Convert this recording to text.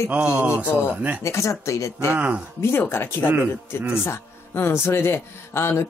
機にこう、ね、カチャッと入れて、ビデオから気が出るって言ってさ、うん、それで、